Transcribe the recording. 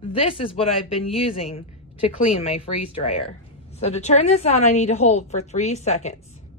This is what I've been using to clean my freeze dryer. So to turn this on, I need to hold for 3 seconds.